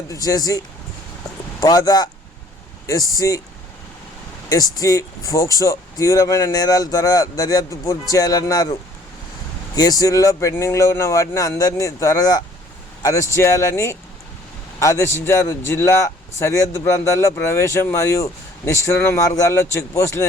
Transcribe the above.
చేసి పాత SC, ST, POCSO తీవ్రమైన నేరాలు త్వరగా దర్యాప్తు పూర్తి చేయాలన్నారు. కేసుల్లో పెండింగ్లో ఉన్న వాటిని అందరినీ త్వరగా అరెస్ట్ చేయాలని ఆదేశించారు. జిల్లా సరిహద్దు ప్రాంతాల్లో ప్రవేశం మరియు నిష్క్రమణ మార్గాల్లో చెక్పోస్టులు.